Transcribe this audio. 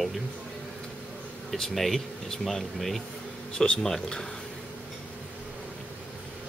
Volume. It's May, it's mild May, so it's mild.